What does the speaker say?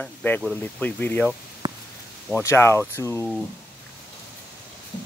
Back with a little quick video. Want y'all to